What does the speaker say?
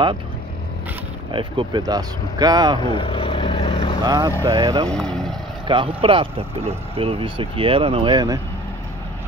Aí ficou pedaço do carro, lata, era um carro prata, pelo visto aqui era, não é, né?